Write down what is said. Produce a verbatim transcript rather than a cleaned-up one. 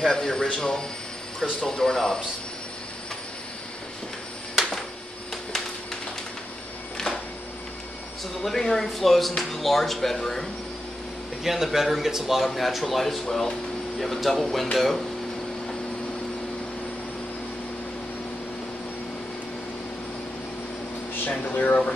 Have the original crystal doorknobs. So the living room flows into the large bedroom. Again, the bedroom gets a lot of natural light as well. You have a double window. Chandelier over.